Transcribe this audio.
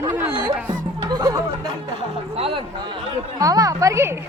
మామా పరిగి.